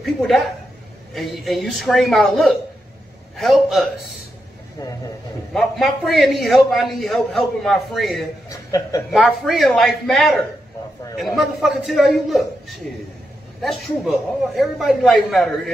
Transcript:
People die. And you scream out, look, help us. My friend need help, I need help helping my friend. My friend life matter. And the motherfucker tell you, look, shit, that's true, but everybody's life matter.